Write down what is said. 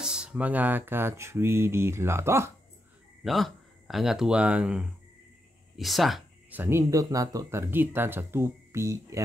Mga ka 3D Lotto, no? Ang atuang isa sa nindot nato targitan sa 2 PM.